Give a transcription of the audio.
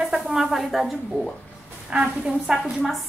Mas tá com uma validade boa. Ah, aqui tem um saco de maçã.